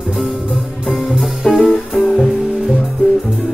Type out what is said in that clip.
(no speech)